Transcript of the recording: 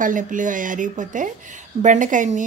నొప్పులు అరిగిపోతే బెండకాయని.